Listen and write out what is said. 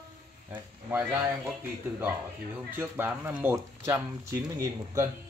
Đấy. Ngoài ra em có kỳ tử đỏ thì hôm trước bán 190.000 một cân.